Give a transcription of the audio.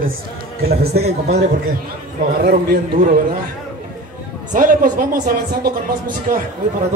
Que la festejen, compadre, porque lo agarraron bien duro, ¿verdad? Sale, pues vamos avanzando con más música. Hoy para.